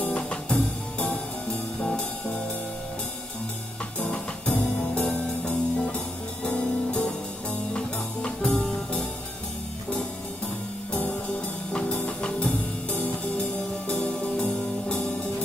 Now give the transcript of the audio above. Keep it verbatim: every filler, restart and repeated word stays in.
(no speech)